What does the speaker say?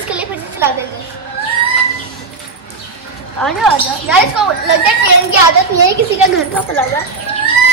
इसके लिए फिर से चला देंगे। आ जाओ आ जाओ यार, इसको लगता है ट्रेन की आदत नहीं है, किसी का घर का पला हुआ है।